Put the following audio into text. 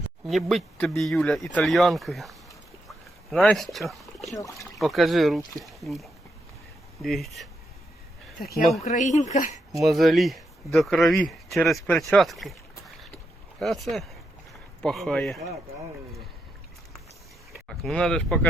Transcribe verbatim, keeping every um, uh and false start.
Не быть тобі, Юля, італьянкою. Знаєш що? Що? Покажи руки, Юля. Дивіться. Так я Ма- українка. Мозолі до крові через перчатки. А це пахає. Так, ну надо ж показати.